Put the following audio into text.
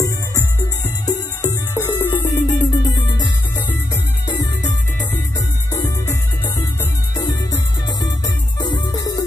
(no speech)